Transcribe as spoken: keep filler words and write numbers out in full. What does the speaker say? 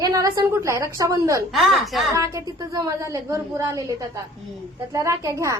येणारा सण कुठला आहे? रक्षाबंधन. हा, हा. राख्या तिथं जमा झाल्यात, भरपूर आलेले आहेत आता. त्यातल्या राख्या घ्या.